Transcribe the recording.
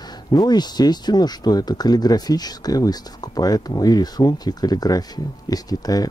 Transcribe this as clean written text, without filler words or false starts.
Ну, естественно, что это каллиграфическая выставка, поэтому и рисунки, и каллиграфия из Китая.